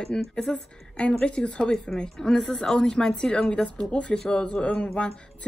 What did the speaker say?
Es ist ein richtiges Hobby für mich. Und es ist auch nicht mein Ziel, irgendwie das beruflich oder so irgendwann zu